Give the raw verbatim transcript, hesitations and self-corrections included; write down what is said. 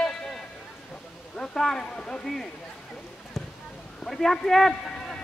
Dă tare, mă, dă bine! Vorbea piept!